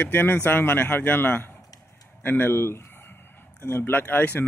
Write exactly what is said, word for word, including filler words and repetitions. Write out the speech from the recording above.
Que tienen saben manejar ya en la en el en el Black Ice, en